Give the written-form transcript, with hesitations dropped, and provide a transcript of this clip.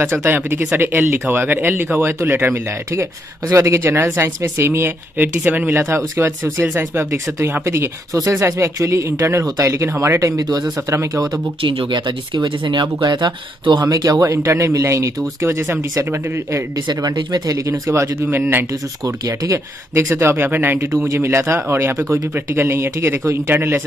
चलता है। यहाँ पे देखिए सारे एल लिखा हुआ है, अगर एल लिखा हुआ है तो लेटर मिला है, ठीक है। उसके बाद देखिए जनरल साइंस में सेम ही है, 87 मिला था। उसके बाद सोशल साइंस में आप देख सकते हो, यहाँ पे देखिए सोशल साइंस में एक्चुअली इंटरनल होता है, लेकिन हमारे टाइम में 2017 में क्या हुआ था, बुक चेंज हो गया था, जिसकी वजह से नया बुक आया था, तो हमें क्या हुआ इंटरनल मिला ही नहीं, तो उसकी वजह से हम डिसएडवांटेज में थे, लेकिन उसके बावजूद भी मैंने 92 स्कोर किया, ठीक है। देख सकते हो आप यहाँ पे 92 मुझे मिला था और यहाँ पे कोई भी प्रैक्टिकल नहीं है, ठीक है। देखो इंटरनल।